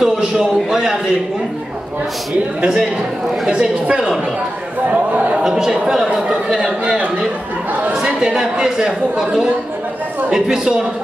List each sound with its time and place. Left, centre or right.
0.0 s a man's voice: centre
2.6 s speech: centre
4.9 s a man's voice: right
5.4 s speech: centre
8.0 s speech: centre